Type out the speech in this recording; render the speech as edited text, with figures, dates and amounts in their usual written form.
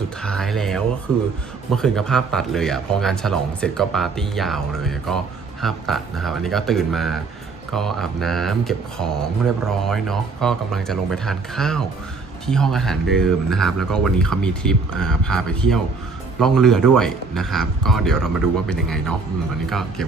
สุดท้ายแล้วก็คือเมื่อคืนก็ภาพตัดเลยอะ่ะพองานฉลองเสร็จก็ปาร์ตี้ยาวเลยก็ภาพตัดนะครับ อันนี้ก็ตื่นมาก็อาบน้ำเก็บของเรียบร้อยเนาะก็กำลังจะลงไปทานข้าวที่ห้องอาหารเดิมนะครับ แล้วก็วันนี้เขามีทริปพาไปเที่ยวล่องเรือด้วยนะครับ ก็เดี๋ยวเรามาดูว่าเป็นยังไงเนาะอันนี้ก็เก็บ